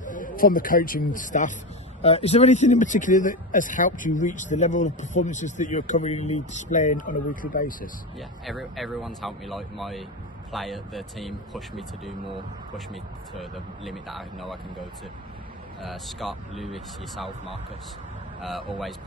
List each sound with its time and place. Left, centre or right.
0.0 s a sound: left
0.4 s speech: left
8.5 s speech: centre
15.8 s speech: centre